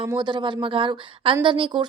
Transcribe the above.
దామోదరవర్మ గారు అందరినీ.